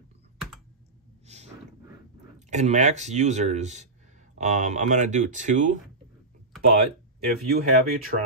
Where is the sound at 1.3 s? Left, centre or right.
Right.